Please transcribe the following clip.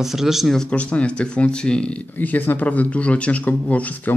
Serdecznie za skorzystanie z tych funkcji. Ich jest naprawdę dużo, ciężko było wszystkie.